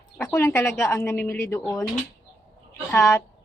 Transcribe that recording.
Ako lang talaga ang namimili doon. At